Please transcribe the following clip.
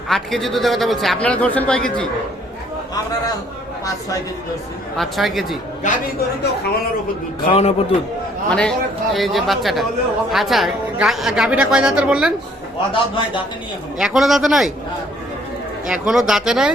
8 KG দুধের কথা বলছে। আপনারা ধরছেন কয় কেজি? আমরা 5-6 কেজি ধরছি। 5-6 কেজি। গাভী গরু তো খাওয়ানোর উপর দুধ। খাওয়ানোর পর দুধ। মানে এই যে বাচ্চাটা। আচ্ছা, গাভীটা কয় দাঁতের বললেন? অদাঁত ভাই, দাঁতে নিয়ে এখন। এখনো দাঁতে নাই? এখনো দাঁতে নাই।